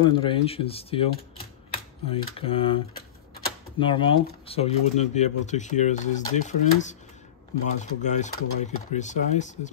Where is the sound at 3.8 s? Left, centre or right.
Centre.